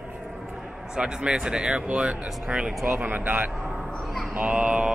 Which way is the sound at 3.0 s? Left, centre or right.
Right.